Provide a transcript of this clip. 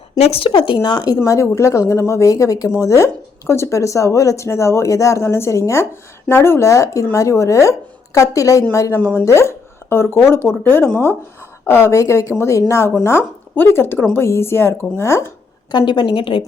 Next பார்த்திங்கன்னா இது மாதிரி உருளைக்கிழங்கு நம்ம வேக வைக்கும் போது கொஞ்சம் பெருசாகவோ இல்லை சின்னதாகவோ எதாக இருந்தாலும் சரிங்க, நடுவில் இது மாதிரி ஒரு கத்தியில் இது மாதிரி நம்ம வந்து ஒரு கோடு போட்டுட்டு நம்ம வேக வைக்கும் போது என்ன ஆகும்னா உரிக்கிறதுக்கு ரொம்ப ஈஸியாக இருக்குங்க. கண்டிப்பாக நீங்கள் ட்ரை.